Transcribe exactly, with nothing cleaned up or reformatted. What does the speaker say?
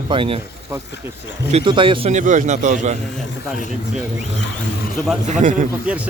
Fajnie. W Polsce pierwszy raz. Czyli tutaj jeszcze nie byłeś na torze. Nie, nie, nie, totalnie, więc wiesz, zoba- zobaczymy po pierwsze.